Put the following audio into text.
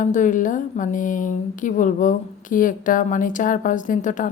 আলহামদুলিল্লাহ, মানে কি বলবো, কি একটা মানে 4-5 দিন তো টানা।